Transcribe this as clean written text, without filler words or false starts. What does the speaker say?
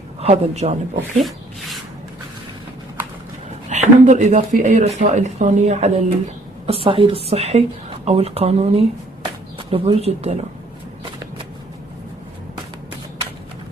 هذا الجانب. Okay، رح ننظر إذا في أي رسائل ثانية على الصعيد الصحي أو القانوني لبرج الدلو.